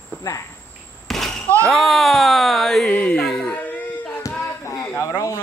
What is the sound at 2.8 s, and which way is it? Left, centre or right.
Music, centre.